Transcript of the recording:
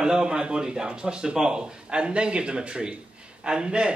I lower my body down, touch the bowl, and then give them a treat. And then